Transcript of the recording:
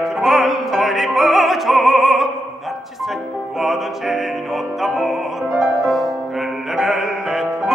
Trovando il riposo, Narcisetto adoncino d'amor, delle belle.